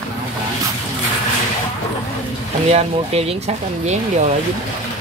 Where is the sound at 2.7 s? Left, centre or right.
Right.